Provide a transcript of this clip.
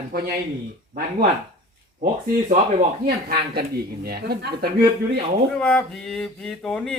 พ่อใหญ่นี่บ้านงวด642ไปบอกเฮี้ยนคางกันอีกอย่างเงี้ยมันเป็นตะเงือดอยู่นี่เอา คือว่าผีโตนี่